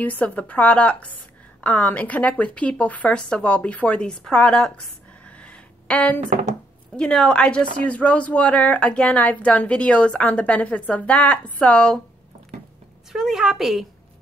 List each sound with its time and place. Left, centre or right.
0.0 s speech: centre
13.1 s a woman's voice: centre